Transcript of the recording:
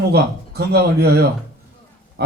건강을 위하여.